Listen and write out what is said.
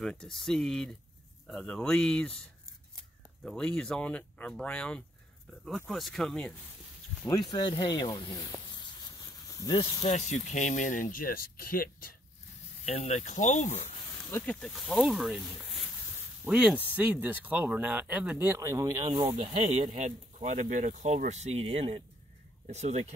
Went to seed, the leaves on it are brown, but look what's come in. We fed hay on here. This fescue came in and just kicked. And the clover, look at the clover in here. We didn't seed this clover. Now, evidently, when we unrolled the hay, it had quite a bit of clover seed in it. And so they